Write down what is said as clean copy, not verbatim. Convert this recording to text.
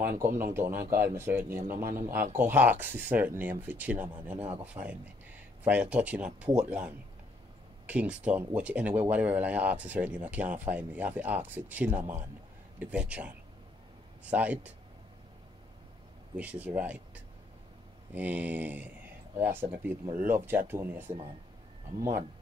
Man come downtown and call mi certain name. No man, and come ask fi certain name fi Chinaman, yuh nah go find mi. From yuh touch inna Portland, Kingston, watch anywhere, whatever, and yuh ask a certain name, yuh can't find mi. Yuh haffi ask fi Chinaman, the veteran. Sight? Which is right. I seh, mi people, mi love chat to unu, yuh see, man. I'm mad.